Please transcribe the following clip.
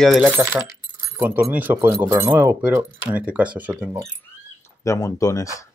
De la caja con tornillos pueden comprar nuevos, pero en este caso yo tengo ya montones.